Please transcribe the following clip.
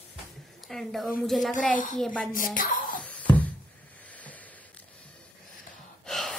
And मुझे लग रहा है कि ये बंद है।